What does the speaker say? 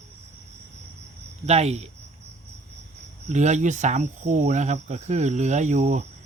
ได้เหลืออยู่ 3 คู่นะครับ ก็คือเหลืออยู่